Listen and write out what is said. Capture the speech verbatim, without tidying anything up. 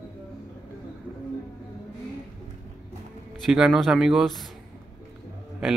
Síganos, amigos. En